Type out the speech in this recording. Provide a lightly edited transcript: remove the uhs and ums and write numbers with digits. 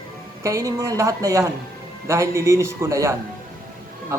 Kainin mo na lahat na yan dahil nilinis ko na yan.